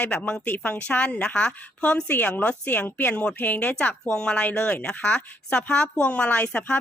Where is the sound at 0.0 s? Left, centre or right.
Left.